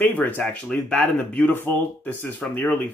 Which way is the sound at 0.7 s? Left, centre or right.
Centre.